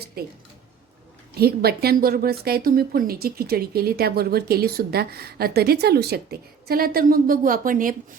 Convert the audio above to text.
असते. ही बट्ट्यांबरोबरच काय, तुम्ही फोडणीची खिचडी केली त्याबरोबर केलीसुद्धा तरी चालू शकते. चला तर मग बघू आपण हे.